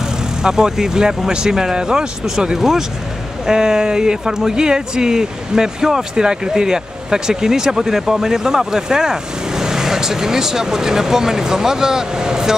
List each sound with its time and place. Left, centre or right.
0.4 s speech: centre